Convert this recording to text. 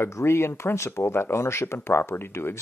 agree in principle that ownership and property do